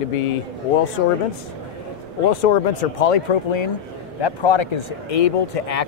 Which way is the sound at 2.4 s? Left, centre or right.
Left.